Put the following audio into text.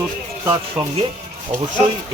তার সঙ্গে অবশ্যই।